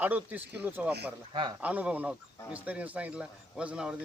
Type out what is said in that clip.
38 किलोचा वापरला. अनुभव नव्हता. मिस्त्रीने सांगितलं वजनावर.